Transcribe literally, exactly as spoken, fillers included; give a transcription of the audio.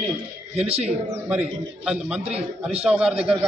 గెలిచి మరి మంత్రి హరీష్ రావు గారి దగ్గర.